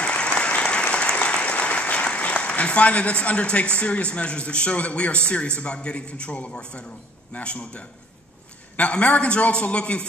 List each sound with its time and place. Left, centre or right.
0.0 s applause: left
7.3 s a man's voice: left